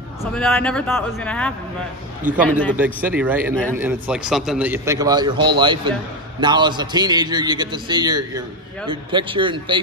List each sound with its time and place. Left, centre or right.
0.2 s a man's voice: centre